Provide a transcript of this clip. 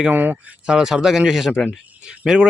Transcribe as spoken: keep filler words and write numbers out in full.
దిగాము. చాలా సరదాగా ఎంజాయ్ చేసాం ఫ్రెండ్స్. మీరు కూడా.